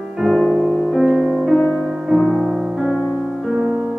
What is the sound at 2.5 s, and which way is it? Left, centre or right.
Music, centre.